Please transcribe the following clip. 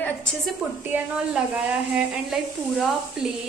अच्छे से putty and all लगाया है एंड लाइक पूरा प्लेन।